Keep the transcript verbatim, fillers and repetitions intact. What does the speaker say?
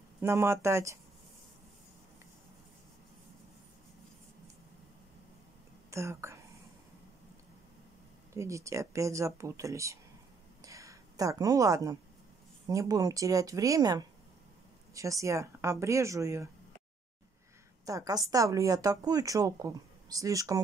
намотать. Так, видите, опять запутались. Так, ну ладно, не будем терять время. Сейчас я обрежу ее. Так, оставлю я такую челку, слишком